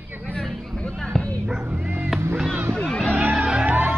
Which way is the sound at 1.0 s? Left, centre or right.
Centre.